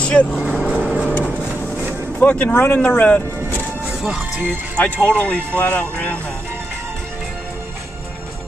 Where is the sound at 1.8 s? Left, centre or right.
Right.